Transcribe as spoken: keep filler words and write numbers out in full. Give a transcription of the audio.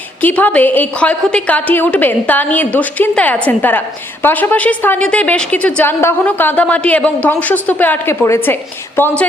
কিভাবে এই ক্ষয়ক্ষতি কাটিয়ে উঠবেন তা নিয়ে দুশ্চিন্তায় আছেন তারা। পাশাপাশি স্থানীয়দের বেশ কিছু যানবাহনও কাদামাটি এবং ধ্বংসস্তূপে আটকে পড়েছে। পঞ্চায়েত।